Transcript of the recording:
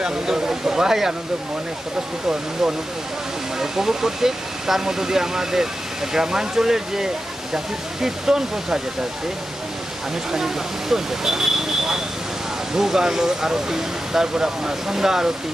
সবাই আনন্দ মনে স্বতঃস্ফূর্ত আনন্দ অনুভব মানে উপভোগ করছে। তার মধ্য দিয়ে আমাদের গ্রামাঞ্চলের যে জাতির কীর্তন প্রথা যেটা আছে, আনুষ্ঠানিক যে কীর্তন যেটা, ভোগ আরতি, তারপরে আপনার সন্ধ্যা আরতি।